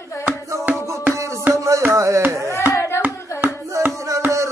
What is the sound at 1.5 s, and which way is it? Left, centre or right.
Music, right.